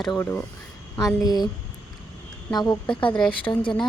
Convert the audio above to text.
Road. ಅಲ್ಲಿ ನಾವು ಹೋಗಬೇಕಾದ್ರೆ ಎಷ್ಟೊಂದು ಜನ.